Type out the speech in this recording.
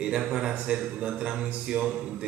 Era para hacer una transmisión.